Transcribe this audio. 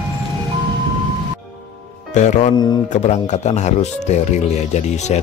Peron keberangkatan harus steril ya, jadi saya